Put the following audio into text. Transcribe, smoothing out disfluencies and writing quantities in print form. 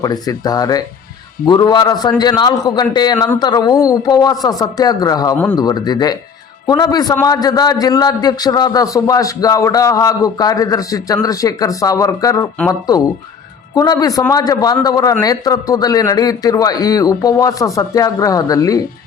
ಪಡಿಸಿದ್ದಾರೆ. ಗುರುವಾರ ಸಂಜೆ 4 ಗಂಟೆಯ ನಂತರವೂ ಉಪವಾಸ ಸತ್ಯಾಗ್ರಹ ಮುಂದುವರೆದಿದೆ. ಕುಣಬಿ ಸಮಾಜದ ಜಿಲ್ಲಾಧ್ಯಕ್ಷರಾದ ಸುಭಾಷ್ ಗಾವಡ ಹಾಗೂ ಕಾರ್ಯದರ್ಶಿ ಚಂದ್ರಶೇಖರ್ ಸಾವರ್ಕರ್ ಮತ್ತು ಕುಣಬಿ ಸಮಾಜ ಬಾಂಧವರ ನೇತೃತ್ವದಲ್ಲಿ ನಡೆಯುತ್ತಿರುವ ಈ ಉಪವಾಸ ಸತ್ಯಾಗ್ರಹದಲ್ಲಿ.